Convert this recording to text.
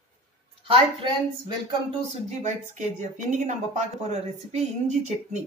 Hi friends, welcome to Suji vibes KGF. இன்னைக்கு நம்ம பார்க்க போகிற ரெசிபி இஞ்சி சட்னி.